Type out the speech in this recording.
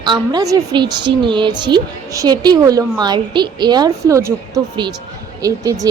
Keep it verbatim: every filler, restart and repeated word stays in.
আমরা যে ফ্রিজটি নিয়েছি সেটি হলো মাল্টি এয়ার ফ্লোযুক্ত ফ্রিজ। এতে যে।